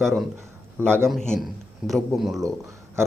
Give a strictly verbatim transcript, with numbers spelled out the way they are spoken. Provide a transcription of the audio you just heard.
কারণ লাগামহীন দ্রব্যমূল্য।